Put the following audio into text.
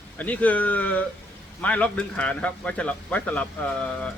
อันนี้คือ ไม้ล็อกดึงขานะครับ ไว้สลับ